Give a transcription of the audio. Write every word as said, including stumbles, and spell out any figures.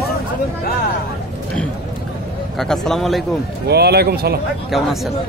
কাকা আসসালামু আলাইকুম। ওয়ালাইকুম সালাম। কেমন আছেন?